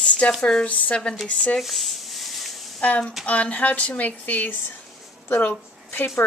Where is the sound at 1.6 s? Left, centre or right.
Centre.